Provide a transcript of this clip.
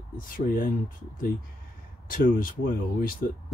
3 and the 2 as well, is that